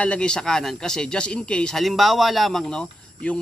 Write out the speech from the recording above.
Nilalagay sa kanan kasi just in case, halimbawa lamang, no, yung